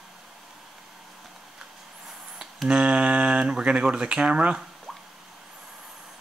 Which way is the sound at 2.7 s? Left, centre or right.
Right.